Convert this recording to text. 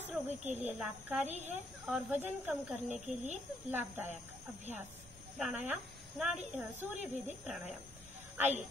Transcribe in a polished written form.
रोगी के लिए लाभकारी है और वजन कम करने के लिए लाभदायक अभ्यास प्राणायाम, नाड़ी सूर्यभेदी प्राणायाम। आइए।